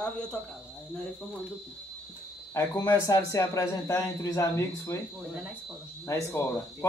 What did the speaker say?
E eu tocava. Aí nós formamos uma dupla. Aí começaram a se apresentar entre os amigos, foi? Foi, né, na escola. Na escola.